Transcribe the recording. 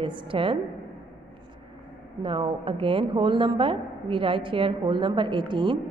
Is 10. Now again whole number, we write here whole number 18.